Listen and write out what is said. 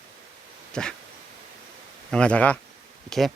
자, 영아자가 이렇게.